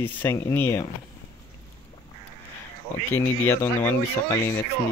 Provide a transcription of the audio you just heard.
Shanks ini ya. Oke, ini dia teman-teman, bisa kalian lihat sendiri.